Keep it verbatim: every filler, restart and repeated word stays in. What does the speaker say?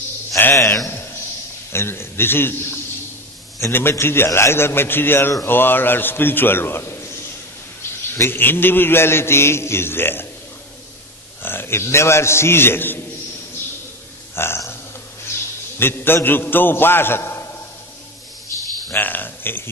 And, and this is in the material, either material world or spiritual world. The individuality is there. Uh, it never ceases. Uh, Nitya Yukta Upasat. Uh,